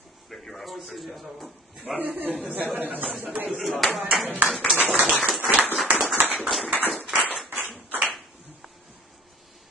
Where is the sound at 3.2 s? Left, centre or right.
Right.